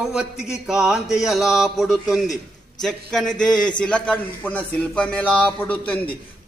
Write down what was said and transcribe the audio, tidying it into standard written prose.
కొవ్వొత్తికి కాంతి ఎలా పుడుతుంది? చెక్కనిదే శిల కడుపున శిల్పమెలా పుడుతుంది?